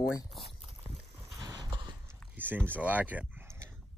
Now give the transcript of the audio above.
Boy. He seems to like it.